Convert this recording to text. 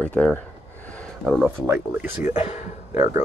Right there. I don't know if the light will let you see it. There it goes.